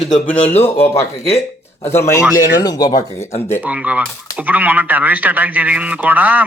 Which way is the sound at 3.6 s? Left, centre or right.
Centre.